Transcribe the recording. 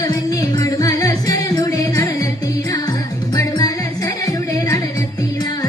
മടുമല ശരനുടെ നടനത്തിനായി, മടുമല ശരനുടെ നടനത്തിനായി.